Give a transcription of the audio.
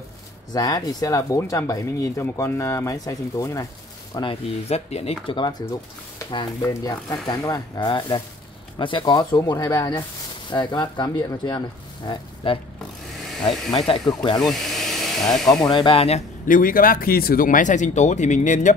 Giá thì sẽ là 470.000 cho một con máy xay sinh tố như này. Con này thì rất tiện ích cho các bác sử dụng. Hàng bền đẹp chắc chắn các bác. Đấy, đây. Nó sẽ có số 123 nhá. Đây các bác cắm điện vào cho em này. Đấy, đây. Đấy, máy chạy cực khỏe luôn. Đấy, có 123 nhé. Lưu ý các bác khi sử dụng máy xay sinh tố thì mình nên nhấp.